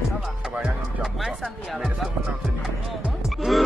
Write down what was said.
Ça va, yaa ngi am jàmm bu baax? Maa ngi sant Yàlla. Mais est-ce que mën naa am sa numéro? Non.